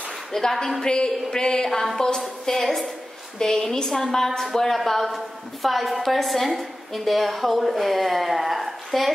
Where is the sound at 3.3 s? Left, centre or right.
Centre.